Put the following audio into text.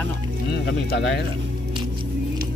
Kami tadai na.